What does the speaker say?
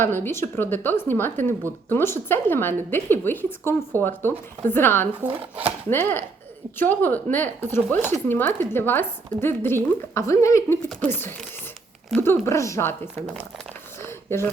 Більше про детокс знімати не буду, тому що це для мене дикий вихід з комфорту зранку, нічого не зробивши, знімати для вас дрінк, а ви навіть не підписуєтесь. Буду ображатися на вас. Я